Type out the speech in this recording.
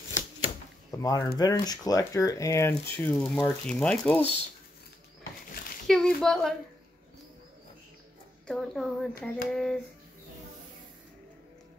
The Modern Vintage Collector, and to Marky Michaels. Jimmy Butler. Don't know who that is.